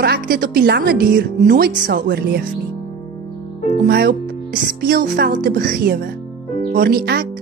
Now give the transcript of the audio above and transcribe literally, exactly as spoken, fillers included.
Ek dit op die lange duur nooit sal oorleef nie. Om my op 'n speelveld te begewe waar nie ek.